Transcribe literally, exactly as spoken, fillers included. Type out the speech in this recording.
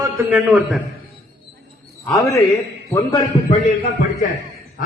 குலோத்துங்கன்னு ஒருத்தர், அவரு பொன்பரப்பி பள்ளியில் தான் படிச்சார்.